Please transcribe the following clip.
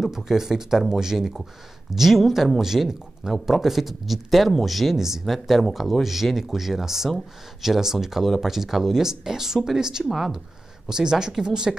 Porque o efeito termogênico de um termogênico, né, o próprio efeito de termogênese, né, termocalor, gênico, geração, geração de calor a partir de calorias, é superestimado. Vocês acham que vão secar